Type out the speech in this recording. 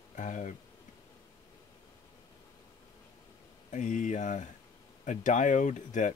A diode that